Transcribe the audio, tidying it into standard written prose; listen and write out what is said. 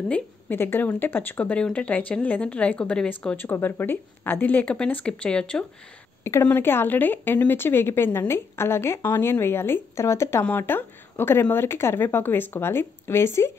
మీ దగ్గర ఉంటే పచ్చి కొబ్బరి ఉంటే ట్రై చేయండి, లేదంటే డ్రై కొబ్బరి వేసుకోవచ్చు. కొబ్బరి పొడి అది లేకపోయినా స్కిప్ చేయొచ్చు. ఇక్కడ మనకి ఆల్రెడీ ఎండుమిర్చి వేగిపోయిందండి. అలాగే ఆనియన్ వేయాలి. తర్వాత టమాటా, ఒక రెమ్మ వరకు కరివేపాకు వేసుకోవాలి. వేసి